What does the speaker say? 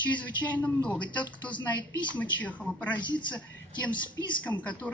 Чрезвычайно много. Тот, кто знает письма Чехова, поразится тем списком, который